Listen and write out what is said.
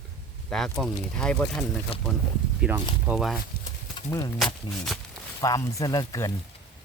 ตากล้องนี่ถ่ายบ่ทันนะครับพี่น้องเพราะว่า เมื่องัดนี่ฟาร์มซะเหลือเกิน